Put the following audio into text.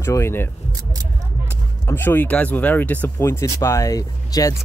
Enjoying it. I'm sure you guys were very disappointed by Jed's.